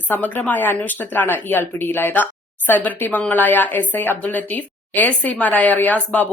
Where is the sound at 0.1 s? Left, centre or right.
Left.